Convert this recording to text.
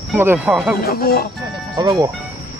맞아, 안 하고. 안 하고.